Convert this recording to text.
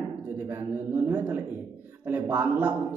যদি ব্যঞ্জন ধ্বনি হয় তাহলে এ। তাহলে বাংলা।